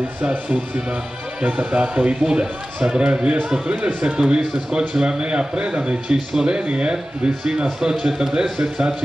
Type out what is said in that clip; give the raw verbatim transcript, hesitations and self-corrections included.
Sa sucima, neka tako i bude. Sa brojem dvjesto trideset u vis se skočila Neja Predanić iz Slovenije, visina sto četrdeset, sad će